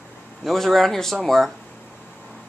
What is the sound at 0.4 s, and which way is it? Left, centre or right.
Speech, centre.